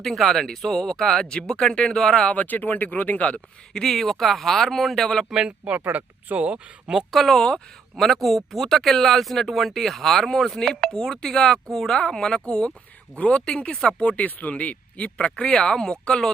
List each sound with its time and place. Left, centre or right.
0.0 s speech: centre
2.3 s speech: left
3.7 s speech: centre
5.3 s speech: centre
5.9 s speech: right
6.4 s speech: right
7.1 s speech: centre; by 15.3 s left
15.4 s speech: centre